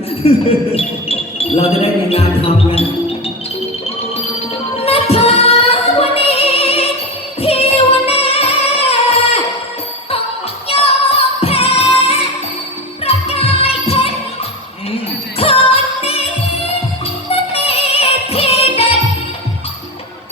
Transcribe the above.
เราจะได้มีงานทำกัน นภาวนี้ ที่ว่าแน่ ต้องยอมแพ้ ประกายเพชร คืนนี้ นั้นมีที่เด็ด